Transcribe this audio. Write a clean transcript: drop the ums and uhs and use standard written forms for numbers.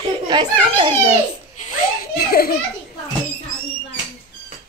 Tos tu tos.